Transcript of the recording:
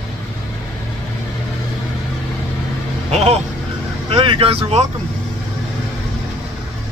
Oh, hey, you guys are welcome.